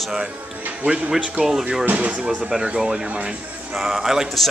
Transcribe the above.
Side. Which goal of yours was the better goal in your mind? I like the